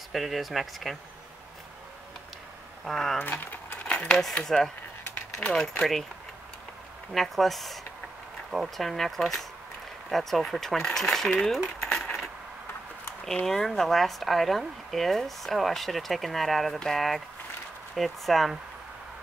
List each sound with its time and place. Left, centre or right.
0.1 s speech: centre
2.8 s speech: centre
3.8 s a sound: centre
4.5 s speech: centre
7.2 s speech: centre
11.9 s coin: centre
13.5 s speech: centre